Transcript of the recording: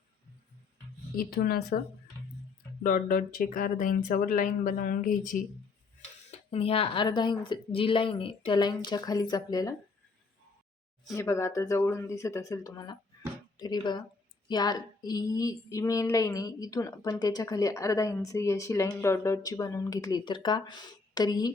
इथून असं डॉट डॉटची एक अर्धा इंचावर लाईन बनवून घ्यायची आणि ह्या अर्धा इंच जी लाईन आहे त्या लाईनच्या खालीच आपल्याला, हे बघा, आता जवळून दिसत असेल तुम्हाला तरी बघा, ही मेन लाईन आहे, इथून आपण त्याच्या खाली अर्धा इंच ही अशी लाईन डॉट डॉटची बनवून घेतली. तर का तर ही.